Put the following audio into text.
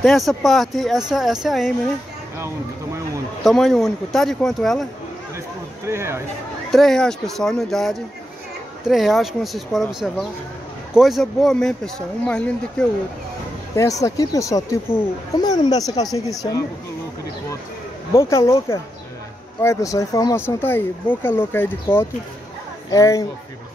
Tem essa parte, essa é a M, né? É a única, tamanho único. Tamanho único. Tá de quanto ela? 3 por R$ 3. R$ 3, pessoal, unidade. R$ 3, como vocês podem observar. Coisa boa mesmo, pessoal. Um mais lindo do que o outro. Tem essa aqui, pessoal, tipo... Como é o nome dessa calcinha que se chama? Boca Louca de coto. Boca Louca? É. Olha, pessoal, a informação tá aí. Boca Louca aí de coto. É.